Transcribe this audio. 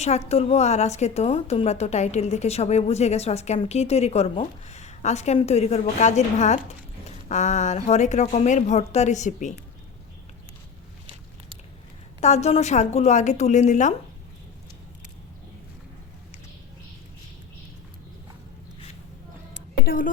শাক তুলবো। আর আজকে তো তোমরা তো টাইটেল দেখে সবাই বুঝে গেছো আজকে আমি কি তৈরি করব। আজকে আমি তৈরি করব কাজের ভাত আর হরেক রকমের ভর্তা রেসিপি। তার জন্য শাকগুলো আগে তুলে নিলাম। এটা হলো